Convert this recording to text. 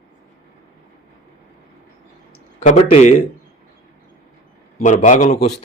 కాబట్టి మన భాగంలోకి వస్తే.